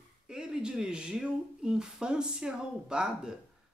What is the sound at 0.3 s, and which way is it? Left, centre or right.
Speech, centre.